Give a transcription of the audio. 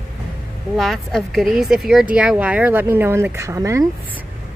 Lots of goodies. If you're a DIYer, let me know in the comments.